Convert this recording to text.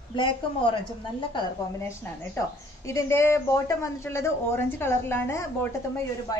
ബ്ലാക്കും ഓറഞ്ചും നല്ല കളർ കോമ്പിനേഷൻ ആണ് കേട്ടോ. ഇതിന്റെ ബോട്ടം വന്നിട്ടുള്ളത് ഓറഞ്ച് കളറിലാണ്. ബോട്ടത്തുമ്പോൾ ഈ ഒരു